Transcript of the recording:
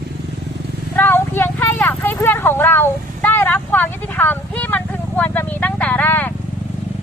เราเพียงแค่อยากให้เพื่อนของเราได้รับความยุติธรรมที่มันพึงควรจะมีตั้งแต่แรก